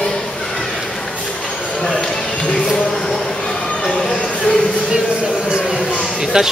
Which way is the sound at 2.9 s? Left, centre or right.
Centre.